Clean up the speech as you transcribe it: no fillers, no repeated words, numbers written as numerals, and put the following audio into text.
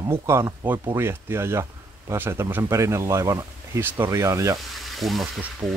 Mukaan voi purjehtia ja pääsee tämmöisen perinnelaivan historiaan ja kunnostuspuuhiin.